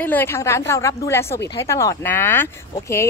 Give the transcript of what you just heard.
ได้เลยทางร้านเรารับดูแลสวิตให้ตลอดนะ โอเค